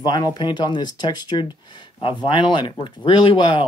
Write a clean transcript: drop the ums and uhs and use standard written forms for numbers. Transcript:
Vinyl paint on this textured vinyl, and it worked really well.